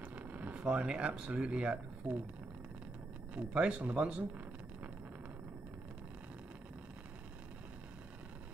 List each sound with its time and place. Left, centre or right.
0.0 s a sound: right
0.8 s speech: right
3.3 s speech: right